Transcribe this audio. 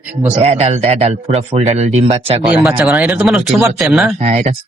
Adult, adult, পুরো full adult, ডিম বাচ্চা করা। ডিম বাচ্চা করা। এটা তো মানে সুপার টেম না? হ্যাঁ, এটা।